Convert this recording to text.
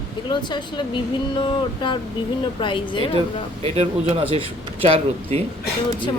এগুলো হচ্ছে আসলে বিভিন্নটার বিভিন্ন প্রাইজের। এটার ওজন আছে 4 রত্তি। এটা হচ্ছে।